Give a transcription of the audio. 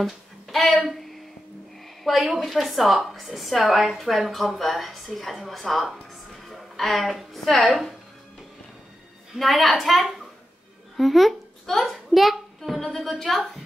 Well, you want me to wear socks, so I have to wear my Converse, so you can't see my socks. So, 9 out of 10? Good? Yeah. Do another good job?